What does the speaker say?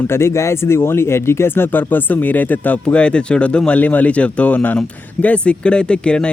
ఉంటుంది. గైస్, ఇది only educational purpose, మీరైతే తప్పుగా అయితే చూడొద్దు, మళ్ళీ మళ్ళీ చెప్తూ ఉన్నాను. గైస్, ఇక్కడైతే కిరణ్.